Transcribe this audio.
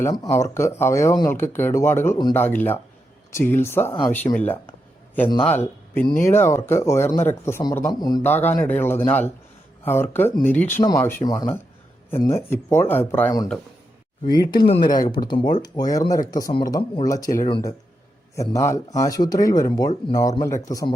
അവർക്ക് അവയവങ്ങൾക്ക് കേടുപാടുകൾ ഉണ്ടാകില്ല, ചികിത്സ ആവശ്യമില്ല. എന്നാൽ പിന്നീട് അവർക്ക് ഉയർന്ന രക്തസമ്മർദ്ദം ഉണ്ടാകാനിടയുള്ളതിനാൽ അവർക്ക് നിരീക്ഷണം ആവശ്യമാണ് എന്ന് ഇപ്പോൾ അഭിപ്രായമുണ്ട്. വീട്ടിൽ നിന്ന് രേഖപ്പെടുത്തുമ്പോൾ ഉയർന്ന രക്തസമ്മർദ്ദം ഉള്ള ചിലരുണ്ട്. എന്നാൽ ആശുപത്രിയിൽ വരുമ്പോൾ നോർമൽ രക്തസമ്മർദ്ദം.